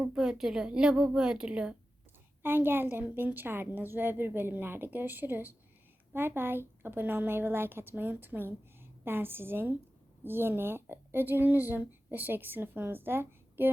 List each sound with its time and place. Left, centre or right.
0.0 s a woman's voice: centre
2.4 s a woman's voice: right